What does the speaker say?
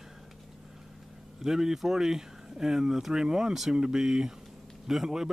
The WD-40 and the 3-in-1 seem to be doing way better.